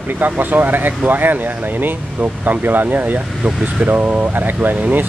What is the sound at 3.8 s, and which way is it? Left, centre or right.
Speech, right.